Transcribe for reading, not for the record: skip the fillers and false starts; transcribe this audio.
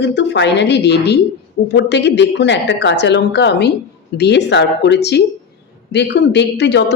কিন্তু finally ready. উপর থেকে দেখুন একটা কাঁচা লঙ্কা আমি দিয়ে সার্ভ করেছি। দেখুন দেখতে যত।